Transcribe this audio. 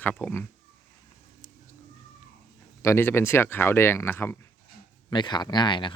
ครับผม ตัวนี้จะเป็นเชือกขาวแดงนะครับ ไม่ขาดง่ายนะครับ